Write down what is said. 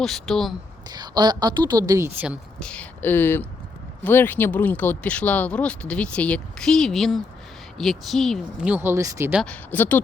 Просто. А тут, от дивіться, верхня брунька от пішла в рост, дивіться, які в нього листи. Да? Зато